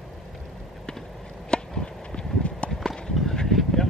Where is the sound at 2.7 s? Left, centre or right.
Centre.